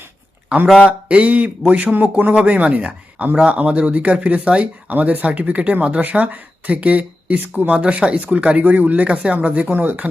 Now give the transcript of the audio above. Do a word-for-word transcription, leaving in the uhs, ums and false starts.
আমরা এই বৈষম্য কোনোভাবেই মানি না। আমরা আমাদের অধিকার ফিরে চাই। আমাদের সার্টিফিকেটে মাদ্রাসা থেকে স্কুল, মাদ্রাসা, স্কুল, কারিগরি উল্লেখ আছে। আমরা যে কোনো।